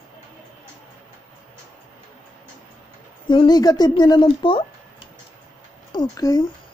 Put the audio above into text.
Yung negative niya naman po, okay.